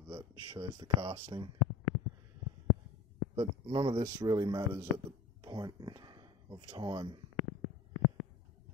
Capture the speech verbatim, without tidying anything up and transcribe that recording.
That shows the casting. But none of this really matters at the point of time.